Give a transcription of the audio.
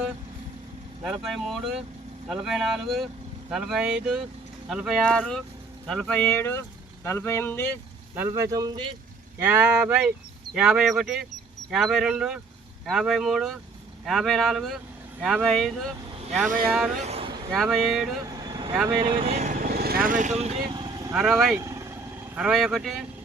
43, 44, 45, 46, 47, 48, 49, 50, 51, 52, 53, 54, 55, 56, 57, 58, 59, 60, 61.